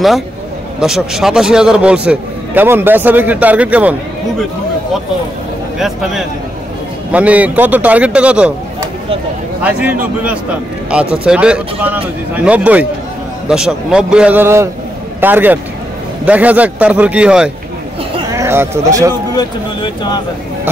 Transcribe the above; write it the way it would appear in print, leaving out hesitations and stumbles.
না দর্শক, 87,000 বলছে। কেমন বেচা বিক্রির টার্গেট কেমন? মানে কত টার্গেটটা কত? আচ্ছা আচ্ছা, এটা 90। দর্শক 90,000-এর টার্গেট, দেখা যাক তারপর কি হয়। আচ্ছা দর্শক।